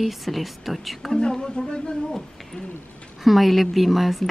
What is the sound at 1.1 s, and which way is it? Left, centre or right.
Speech, centre.